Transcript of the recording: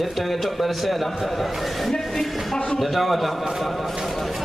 Ƴetten e toɓɓere seeɗa nde tawata.